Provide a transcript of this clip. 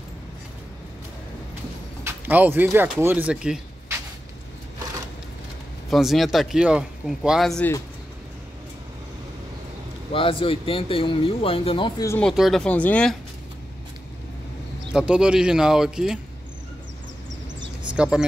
Ao vivo e a cores aqui. Fanzinha tá aqui, ó, com quase 81 mil. Ainda não fiz o motor da fanzinha. Tá todo original aqui. Escapamento.